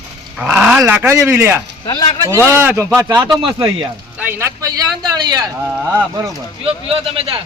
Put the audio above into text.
હા, લાકડા જેવી લ્યા. તન લાકડા જેવી. વાહ જોંપા, ચા તો મસ્ત યાર. તા એના જ પૈસા આવે ને તાણે યાર. હા, બરોબર. પીઓ પીઓ તમે તાર.